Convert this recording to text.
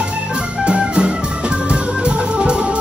(no speech)